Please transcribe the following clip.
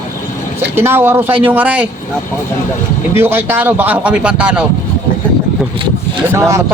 Sa tinawar sa inyong aray. Napakaganda. Hindi ko kayo talo, baka ho kami pantalo. Salamat.